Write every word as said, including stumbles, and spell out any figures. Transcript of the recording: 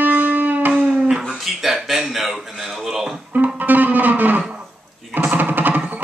You're gonna repeat that bend note and then a little. You can.